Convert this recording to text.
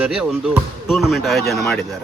ಒಂದು ಟೂರ್ನಮೆಂಟ್ ಆಯೋಜನೆ ಮಾಡಿದ್ದಾರೆ.